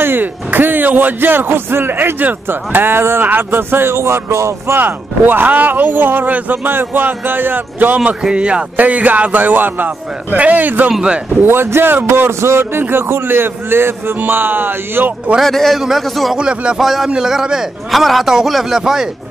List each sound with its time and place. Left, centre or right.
0.0 s speech: right
4.7 s speech: right
8.0 s speech: right
8.7 s speech: right
10.9 s a man's voice: centre
11.4 s a man's voice: right
12.3 s a man's voice: right
15.4 s a man's voice: centre
16.3 s a man's voice: centre
16.7 s a man's voice: centre